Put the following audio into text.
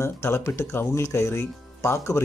തളപ്പിട്ട് കവുങ്ങിൽ കയറി പാക്ക്.